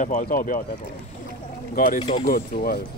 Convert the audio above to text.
Beautiful, so beautiful. God is so good to us.